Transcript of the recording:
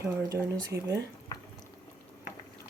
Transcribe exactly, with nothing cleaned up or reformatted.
Gördüğünüz gibi.